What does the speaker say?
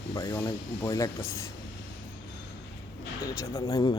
ভাই অনেক ভয় লাগতেছে। এটা তো নাই।